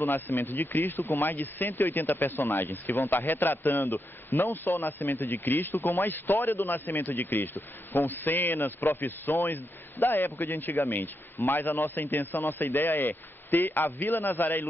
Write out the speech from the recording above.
Do Nascimento de Cristo, com mais de 180 personagens que vão estar retratando não só o nascimento de Cristo, como a história do nascimento de Cristo, com cenas, profissões da época de antigamente. Mas a nossa intenção, a nossa ideia é ter a Vila Nazaré.